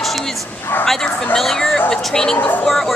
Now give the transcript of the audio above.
She was either familiar with training before or